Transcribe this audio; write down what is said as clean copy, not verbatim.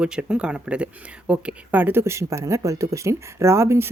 சிற்பம் காணப்படுது. ஓகே, இப்போ அடுத்த கொஸ்டின் பாருங்கள். 12th question, Robinson.